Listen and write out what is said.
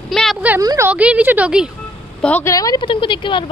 मैं आपको घर में डॉगी नीचे डॉगी भौंक रहा है हमारी पतंग को देख के बार।